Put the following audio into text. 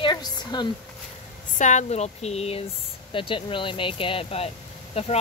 Here's some sad little peas that didn't really make it, but the